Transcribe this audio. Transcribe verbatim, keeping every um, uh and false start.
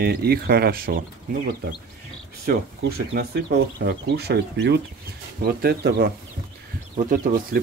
И хорошо. Ну вот так. Все, кушать насыпал, кушают, пьют. Вот этого, вот этого слепого.